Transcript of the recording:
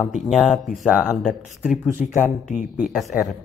Nantinya bisa Anda distribusikan di PSR.